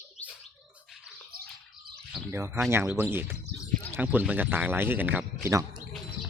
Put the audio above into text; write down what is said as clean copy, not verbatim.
ครับเดี๋ยวพาย่างไปเบิ่งอีก ทั้งพุ่นเพิ่นก็ตากหลายคือกันครับพี่น้อง